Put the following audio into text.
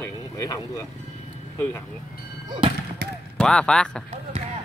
Miệng bể họng tôi hư hỏng. Quá phát.